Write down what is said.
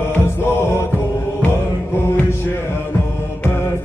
Bez nuo tų lankų iš šieno, bet.